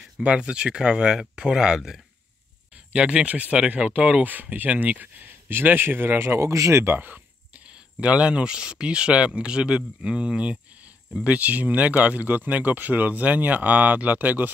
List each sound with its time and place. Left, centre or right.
0.2 s speech: centre
5.5 s speech: right
6.5 s speech: right
7.0 s a sound: right
7.6 s speech: centre